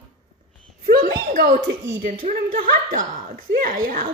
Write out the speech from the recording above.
flamingo to eat and turn them into hot dogs. Yeah.